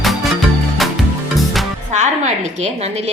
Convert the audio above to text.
ಸಾರು ಮಾಡಲಿಕ್ಕೆ ನಾನಿಲ್ಲಿ.